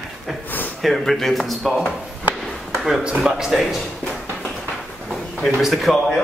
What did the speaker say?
Here at Bridlington Spa, we're up to the backstage. Here's Mr. Carhill.